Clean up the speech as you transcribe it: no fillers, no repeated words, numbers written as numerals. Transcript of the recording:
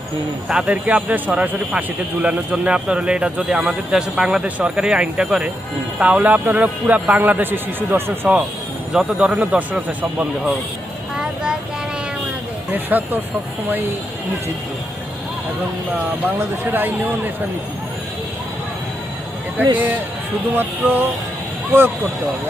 তাদেরকে আপনি সরাসরি ফাঁসিতে ঝুলানোর জন্য আপনার হলে এটা যদি আমাদের দেশে বাংলাদেশ সরকারি আইনটা করে, তাহলে আপনার হলো পুরা বাংলাদেশে শিশু দর্শন সহ যত ধরনের দর্শন আছে সব বন্ধ হবে। নেশা তো সবসময় নিষিদ্ধ। এখন বাংলাদেশের আইনেও নেশা নিষিদ্ধ। এটাকে শুধুমাত্র প্রয়োগ করতে হবে।